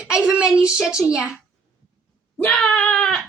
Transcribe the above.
Ej, wymienisz się czy nie? Nie!